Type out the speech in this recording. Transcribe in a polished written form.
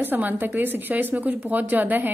समानता के लिए शिक्षा, इसमें कुछ बहुत ज्यादा है।